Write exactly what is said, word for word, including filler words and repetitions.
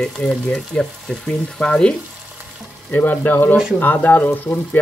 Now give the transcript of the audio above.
Jättefint färg. এবার দেওয়া হলো আদা, রসুন।